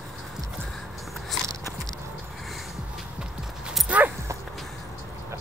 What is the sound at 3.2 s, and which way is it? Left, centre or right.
Clip-clop, centre.